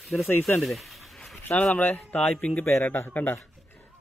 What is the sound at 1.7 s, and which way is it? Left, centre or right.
A man's voice, left.